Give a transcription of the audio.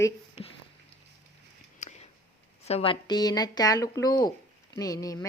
สวัสดีนะจ๊ะลูกๆ นี่นี่แม่